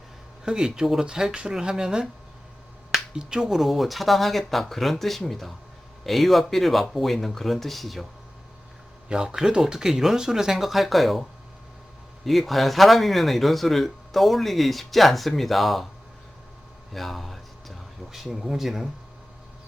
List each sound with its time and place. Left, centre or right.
0.4 s speech: centre
3.2 s speech: centre
3.6 s speech: centre
9.0 s speech: centre
16.9 s a sound: centre